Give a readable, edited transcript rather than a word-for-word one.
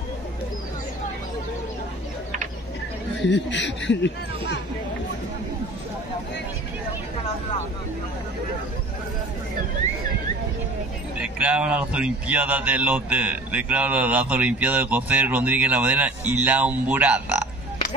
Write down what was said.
Declaro las Olimpiadas de José Rodríguez La Madera y la Umburada.